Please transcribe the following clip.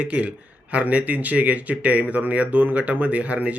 देखील हरण्या 301 याची चिठ्ठी आहे. मित्रांनो, या दोन गटामध्ये हरण्याची.